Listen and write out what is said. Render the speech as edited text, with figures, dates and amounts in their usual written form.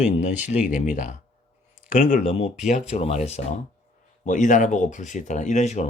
있는 실력이 됩니다. 그런 걸 너무 비약적으로 말해서 뭐 이 단어 보고 풀 수 있다는 이런 식으로.